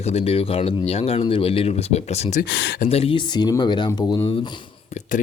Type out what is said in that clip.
അദ്ദേഹത്തിന്റെ ഒരു ഞാൻ കാണുന്നൊരു വലിയൊരു പ്രസൻസ്. എന്തായാലും ഈ സിനിമ വരാൻ പോകുന്നത് എത്രയും.